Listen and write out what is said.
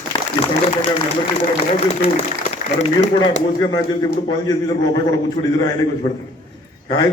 ఈ సందర్భంగా మీ అందరికీ కూడా మనవి చేస్తూ, మరి మీరు కూడా బోస్ గారు నాకు తెలిసి ఇప్పుడు పని చేసి మీ దగ్గర రూపాయి కూడా కూర్చొని ఎదురు ఆయనే కూర్చోబెడతారు.